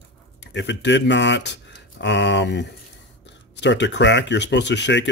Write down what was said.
If it did not start to crack, you're supposed to shake